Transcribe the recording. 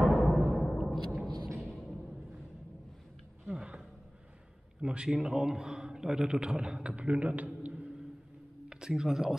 Der Maschinenraum leider total geplündert, beziehungsweise.